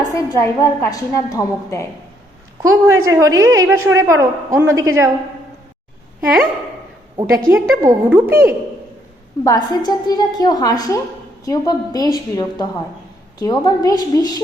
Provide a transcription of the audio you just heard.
বাসের ড্রাইভার কাশীনাথ ধমক দেয়, খুব হয়েছে হরি, এইবার সরে পড়ো, অন্যদিকে যাও। হ্যাঁ, ওটা কি একটা বহুরূপী? বাসের যাত্রীরা কেউ হাসে, কেউ বা বেশ বিরক্ত হয়, কেউ আবার বেশ বিস্মিত।